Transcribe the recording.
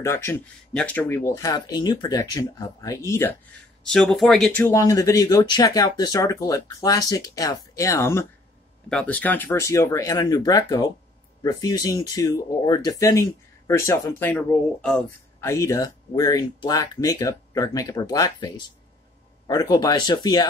Production. Next year we will have a new production of Aida. So before I get too long in the video, go check out this article at Classic FM about this controversy over Anna Netrebko refusing to, or defending herself and playing a role of Aida wearing black makeup, dark makeup or blackface. Article by Sophia.